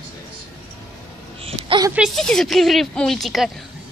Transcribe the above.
Простите за прерыв мультика.